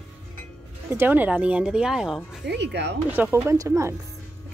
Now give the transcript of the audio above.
The donut on the end of the aisle. There you go. There's a whole bunch of mugs.